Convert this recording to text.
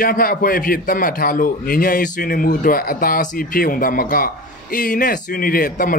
ကြမ်းဖက်အဖွဲ့အဖြစ်သတ်မှတ်ထားလို့ ငြိမ်းချမ်းရေးဆွေးနွေးမှုအတွက် အသာအစီးဖြစ်ုံသာမက AA နဲ့ဆွေးနွေးတဲ့တပ်မ